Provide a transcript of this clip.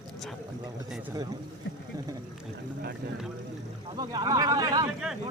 झापकन तिकडे द्यायचा.